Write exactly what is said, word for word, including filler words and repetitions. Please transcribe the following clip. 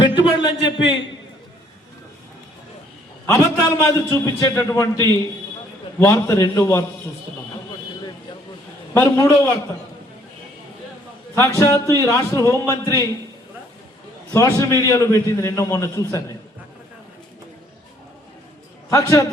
పెట్టుబడులు అని చెప్పి అబద్ధాల మాదిరి చూపించేటటువంటి వార్త రెండో వార్త చూస్తున్నాం. మరి మూడో వార్త సాక్షాత్తు ఈ రాష్ట్ర హోంమంత్రి సోషల్ మీడియాలో పెట్టింది, నిన్న మొన్న చూశాను నేను. సాక్షాత్తు.